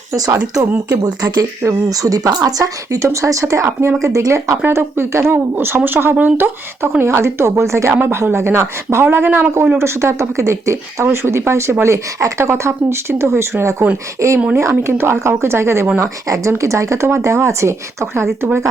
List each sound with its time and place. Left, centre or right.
0.1 s speech: right
1.0 s speech: right
4.6 s speech: right
16.0 s speech: right